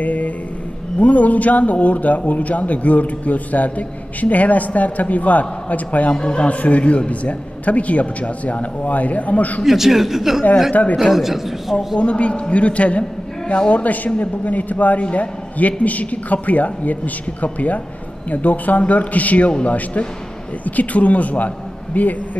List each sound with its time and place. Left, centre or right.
0.0 s mantra: left
0.9 s a man's voice: left
6.1 s a man's voice: left
9.7 s a man's voice: centre
10.7 s a man's voice: left
11.0 s a man's voice: centre
12.0 s a man's voice: left